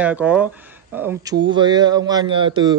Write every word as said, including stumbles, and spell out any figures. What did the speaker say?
Có ông chú với ông anh từ.